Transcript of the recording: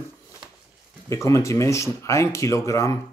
Bekommen die Menschen 1 Kilogramm.